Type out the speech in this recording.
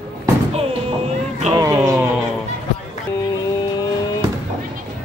Oh.